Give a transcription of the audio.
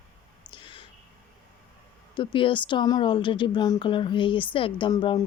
তো পেঁয়াজটা আমার already brown colour হয়ে গেছে, একদম ব্রাউন।